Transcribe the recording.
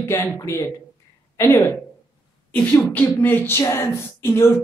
Can create. Anyway, if you give me a chance in your